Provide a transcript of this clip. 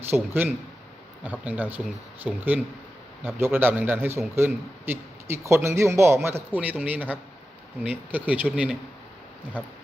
สูงขึ้น นะครับแรงดันสูงสูงขึ้นนะครับยกระดับแรงดันให้สูงขึ้น อีกคนหนึ่งที่ผมบอกเมื่อสักครู่นี้ตรงนี้นะครับ ตรงนี้ก็คือชุดนี้นี่ นะครับ